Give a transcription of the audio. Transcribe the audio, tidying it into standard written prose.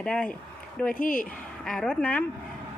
ได้ โดยที่ รดน้ำ